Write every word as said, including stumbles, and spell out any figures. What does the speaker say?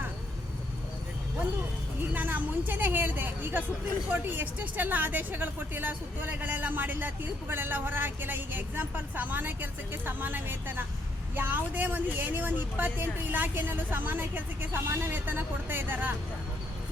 ಒಂದು ಈಗ ನಾನು ಆ ಮುಂಚೆನೇ ಹೇಳಿದೆ, ಈಗ ಸುಪ್ರೀಂ ಕೋರ್ಟ್ ಎಷ್ಟೆಷ್ಟೆಲ್ಲ ಆದೇಶಗಳು ಕೊಟ್ಟಿಲ್ಲ, ಸುತ್ತೋಲೆಗಳೆಲ್ಲ ಮಾಡಿಲ್ಲ, ತೀರ್ಪುಗಳೆಲ್ಲ ಹೊರ ಹಾಕಿಲ್ಲ. ಈಗ ಎಕ್ಸಾಂಪಲ್, ಸಮಾನ ಕೆಲಸಕ್ಕೆ ಸಮಾನ ವೇತನ. ಯಾವುದೇ ಒಂದು ಏನೇ ಒಂದು ಇಪ್ಪತ್ತೆಂಟು ಇಲಾಖೆನಲ್ಲೂ ಸಮಾನ ಕೆಲಸಕ್ಕೆ ಸಮಾನ ವೇತನ ಕೊಡ್ತಾ ಇದ್ದಾರಾ?